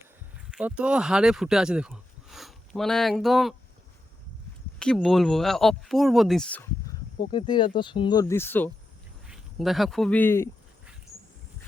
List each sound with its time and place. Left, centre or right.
0.5 s speech: centre
4.8 s speech: centre
7.3 s speech: centre